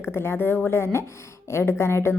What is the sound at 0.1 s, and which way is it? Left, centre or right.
Speech, left.